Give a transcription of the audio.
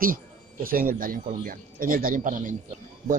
Entonces en el Darién colombiano, en el Darién panameño. Bueno.